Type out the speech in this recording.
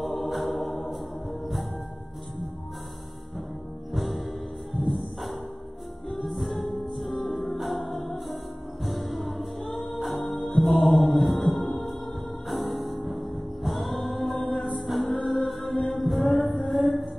Come on. All that's good and perfect.